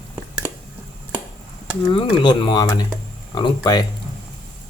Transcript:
ล้นหม้อบัดนี้ เอาลงไป